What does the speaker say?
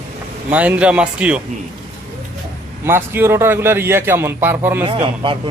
Mahindra Maschio. Maschio রোটারগুলোর ইয়া কেমন, performance কেমন?